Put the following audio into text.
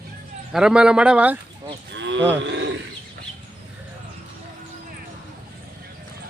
ಆರಾಮೆಲ್ಲ ಮಾಡವ? ಹಾಂ.